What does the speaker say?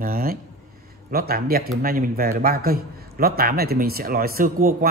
Đấy. Lót 8 đẹp thì hôm nay nhà mình về được 3 cây. Lót 8 này thì mình sẽ nói sơ cua qua.